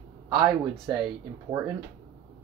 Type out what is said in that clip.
I would say important.